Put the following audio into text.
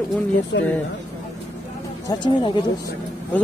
17. Charchamang, akajon.